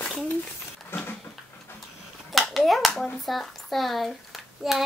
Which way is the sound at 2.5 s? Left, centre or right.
Centre.